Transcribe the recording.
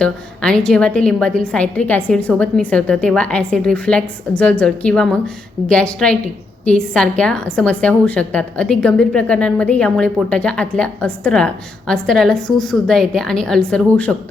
आणि जेव्हा ते लिंबातील सायट्रिक ॲसिडसोबत मिसळतं तेव्हा ॲसिड रिफ्लक्स, जळजळ किंवा मग गॅस्ट्रायटिस सारख्या समस्या होऊ शकतात. अधिक गंभीर प्रकरणांमध्ये यामुळे पोटाच्या आतल्या अस्तराला सूजसुद्धा येते आणि अल्सर होऊ शकतो.